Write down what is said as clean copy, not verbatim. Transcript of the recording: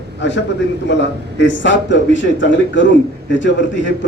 अशा पद्धतीने तुम्हाला हे 7 विषय चांगले करून ह्याच्यावरती हे.